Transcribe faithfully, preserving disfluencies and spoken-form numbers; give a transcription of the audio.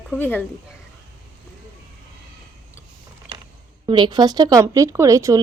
খুবই হেলদি। ব্রেকফাস্টটা কমপ্লিট করে চলে।